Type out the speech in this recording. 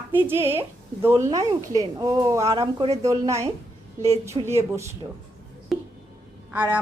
আপনি যে দোলনায় উঠলেন, ও আরাম করে দোলনায় লেজ ঝুলিয়ে বসলো। আর।